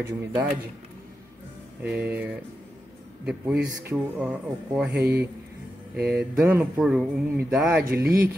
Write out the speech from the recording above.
De umidade, depois que ocorre aí dano por umidade, leak.